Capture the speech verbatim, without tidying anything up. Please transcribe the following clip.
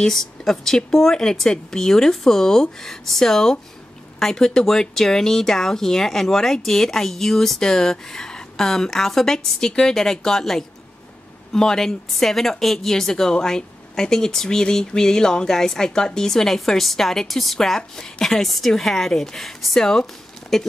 Piece of chipboard and it said beautiful. So I put the word journey down here, and what I did, I used the um, alphabet sticker that I got like more than seven or eight years ago. I I think it's really, really long, guys. I got these when I first started to scrap and I still had it. So it